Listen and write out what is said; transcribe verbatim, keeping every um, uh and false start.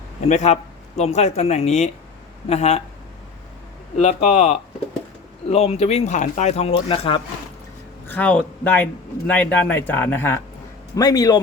เห็นไหมครับ ลมเข้าจากตำแหน่งนี้ นะฮะ แล้วก็ ลมจะวิ่งผ่านใต้ท้องรถนะครับ เข้าได้ในด้านในจานนะฮะ ไม่มีลม